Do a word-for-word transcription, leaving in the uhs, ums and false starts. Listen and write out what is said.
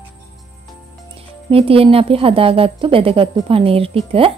මේ තියෙන්නේ අපි හදාගත්තු බැදගත්තු පනීර් ටික.